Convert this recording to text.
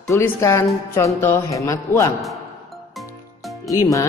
Tuliskan contoh hemat uang. 5.